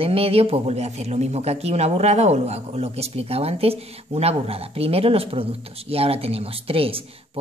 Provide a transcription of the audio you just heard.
De medio, pues vuelve a hacer lo mismo que aquí, una burrada, o lo que he explicado antes, una burrada. Primero los productos, y ahora tenemos 3 por